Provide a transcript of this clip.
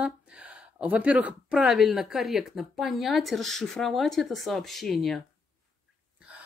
Во-первых, правильно, корректно понять, расшифровать это сообщение.